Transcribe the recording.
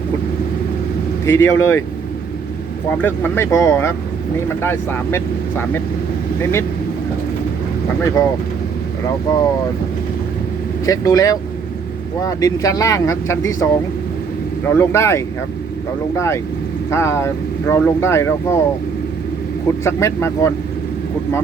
ขุด ทีเดียวเลย ความลึกมันไม่พอครับ นี่มันได้3 เมตร3 เมตรนิดๆมันไม่พอ เราก็ เช็คดูแล้ว ว่าดินชั้นล่างครับ ชั้นที่สอง เราลงได้ครับ เราลงได้ ถ้าเราลงได้เราก็ ขุดสักเม็ดมาก่อน ขุดมา